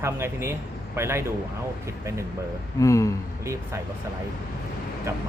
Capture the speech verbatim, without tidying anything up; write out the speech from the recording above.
ทำไงทีนี้ไปไล่ดูเอ้าผิดไปหนึ่งเบอร์ อืม รีบใส่รถสไลด์กลับมา